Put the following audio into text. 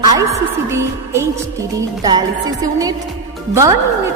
ICCD, HDD, dialysis unit, burn unit.